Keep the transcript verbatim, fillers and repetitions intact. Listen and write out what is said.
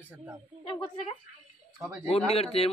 এরকম করছে কে? গন্ডি কাটতে।